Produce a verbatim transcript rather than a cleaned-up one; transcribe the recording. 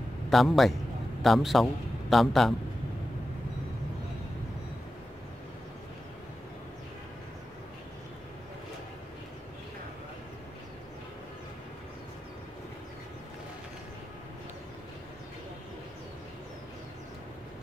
tám bảy tám sáu tám tám.